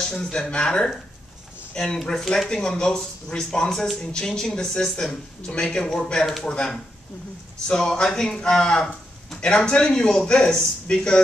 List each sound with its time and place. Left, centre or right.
0.0 s speech: centre